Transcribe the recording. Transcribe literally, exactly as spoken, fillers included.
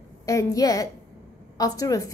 And yet, after a